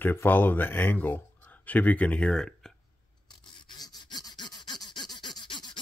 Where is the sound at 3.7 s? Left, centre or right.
Left.